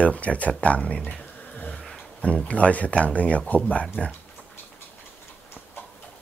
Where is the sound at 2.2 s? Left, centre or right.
Left.